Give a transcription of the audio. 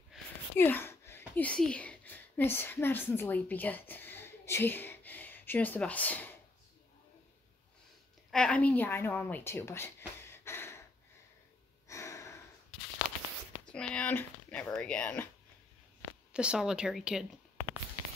Yeah, you see, Miss Madison's late because she missed the bus. I mean, yeah, I know I'm late too, but... Man, never again. The solitary kid.